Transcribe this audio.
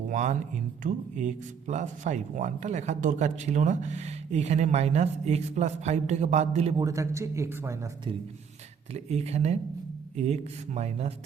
One into x plus five, ওয়ানটা লেখার দরকার ছিল না। এইখানে minus x plus ফাইভটাকে বাদ দিলে পড়ে থাকছে x minus three. তাহলে এইখানে এক্স মাইনাস।